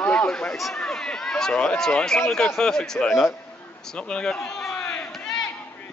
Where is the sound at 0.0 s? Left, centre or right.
Centre.